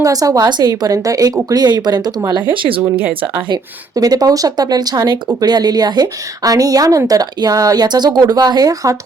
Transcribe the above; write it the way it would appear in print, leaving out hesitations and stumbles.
असा वास येईपर्यंत, एक उकळी येईपर्यंत तुम्हाला हे शिजवून घ्यायचं आहे. तुम्ही ते पाहू शकता, आपल्याला छान एक उकळी आलेली आहे. आणि यानंतर याचा जो गोडवा आहे हा.